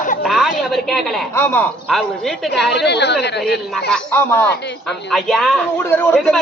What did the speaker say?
தாலி அவர் கேட்கல. ஆமா. அவங்க வீட்டுக்காரருக்கு உடல்நிலை சரியில்லைனாக்கா. ஆமா. ஐயா உங்க வீட்டுக்காரருக்கு உடம்பு.